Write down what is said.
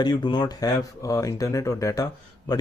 You do not have internet or data, but